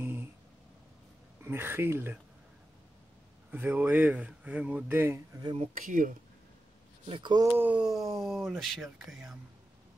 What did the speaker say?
מכיל ואוהב ומודה ומוקיר לכל אשר קיים.